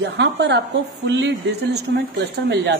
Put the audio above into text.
यहाँ पर आपको fully digital instrument cluster मिल जाता।